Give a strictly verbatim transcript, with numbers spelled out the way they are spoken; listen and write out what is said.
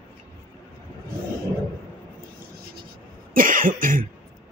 (no speech)